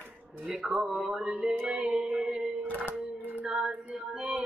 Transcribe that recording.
لكل الناس.